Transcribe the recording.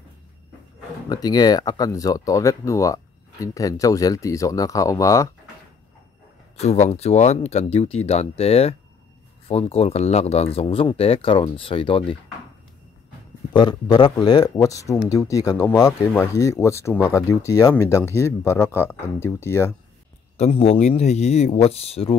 Ngatinge a kan zawh tawh vek hnuah in thlen chauh zel tih zawhna kha a awm a. Chuvang chuan kan duty dan te, phone call kan lak dan zawng zawng te ka rawn sawi dawn a ni. Barrack leh watch room duty kan awm a, keimah hi watch room ah ka duty a, midang hi barrack ah an duty a. Kan hmuh angin hei hi watch room.